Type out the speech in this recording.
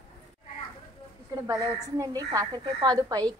ఇక్కడ భలే వచ్చిందండి కాకరకాయ పాదు పైకి.